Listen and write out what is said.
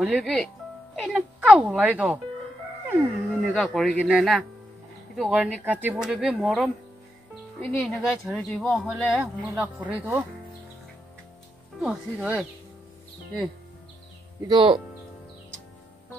Hoile bi eneka ulai toh. Eneka kuri kena na. Etu karne kati bole bi morom. Eni eneka chari dibo hoile moi la khuri toh. Etu ase toh. Etu.